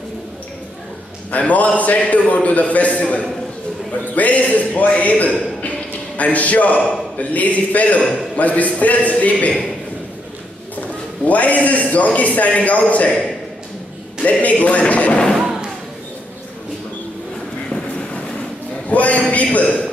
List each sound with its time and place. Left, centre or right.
1.3 s a man's voice: left
10.8 s a man's voice: left
14.4 s a man's voice: left
18.9 s a man's voice: left